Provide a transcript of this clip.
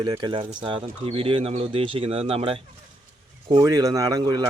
ിലേക്ക് എല്ലാവർക്കും സ്വാഗതം. ഈ വീഡിയോയിൽ നമ്മൾ ഉദ്ദേശിക്കുന്നത് നമ്മുടെ കോഴികൾ, നാടൻ കോഴികൾ.